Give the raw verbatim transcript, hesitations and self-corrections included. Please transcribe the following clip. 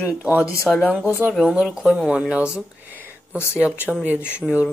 Adi salyangoz var ve onları koymamam lazım. Nasıl yapacağım diye düşünüyorum.